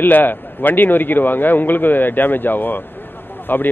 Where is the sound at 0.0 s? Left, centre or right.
Left.